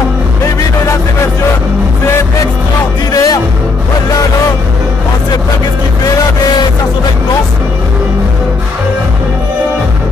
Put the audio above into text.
Et oui, mesdames et messieurs, c'est extraordinaire. Voilà, là, on sait pas qu'est-ce qu'il fait là, mais ça ressemble à une danse.